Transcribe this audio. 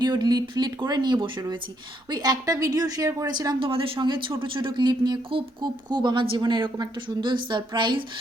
Delete ফিলিট করে নিয়ে বসে রয়েছি। ওই একটা ভিডিও শেয়ার করেছিলাম তোমাদের সঙ্গে ছোট ছোট ক্লিপ নিয়ে, খুব খুব খুব আমার জীবনে এরকম একটা সুন্দর সারপ্রাইজ।